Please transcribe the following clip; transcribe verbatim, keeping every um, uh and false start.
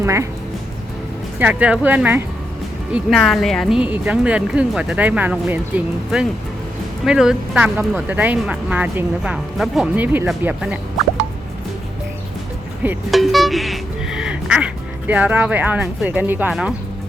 ไหม อยากเจอเพื่อนไหม อีกนานเลยอ่ะ นี่อีกตั้งเดือนครึ่งกว่าจะได้มาโรงเรียนจริง ซึ่งไม่รู้ตามกำหนดจะได้มามาจริงหรือเปล่า แล้วผมนี่ผิดระเบียบปะเนี่ย ผิด อ่ะ เดี๋ยวเราไปเอาหนังสือกันดีกว่าเนาะ